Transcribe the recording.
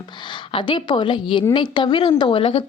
அதே போல் என்னை தவிர இந்த உலகத்தில்.